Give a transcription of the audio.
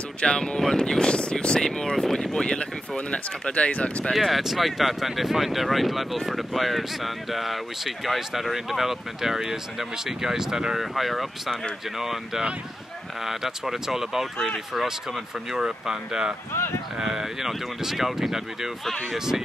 Will gel more, and you'll see more of what you're looking for in the next couple of days, I expect. Yeah, it's like that, and they find the right level for the players, and we see guys that are in development areas, and then we see guys that are higher up standard, you know, and that's what it's all about really for us coming from Europe and you know, doing the scouting that we do for PSC.